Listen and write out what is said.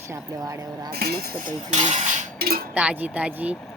आपल्या वाड्यावर आज मस्तपैकी ताजी ताजी.